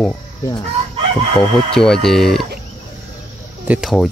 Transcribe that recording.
Bầu hốt chua gì. Thế thổi.